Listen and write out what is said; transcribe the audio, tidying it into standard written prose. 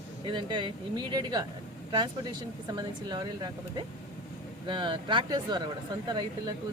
లేదంటే ఇమీడియట్గా ట్రాన్స్పోర్టేషన్కి సంబంధించిన లారీలు రాకపోతే ట్రాక్టర్స్ ద్వారా కూడా సొంత రైతులకు.